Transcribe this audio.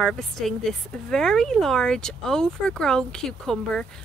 Harvesting this very large overgrown cucumber.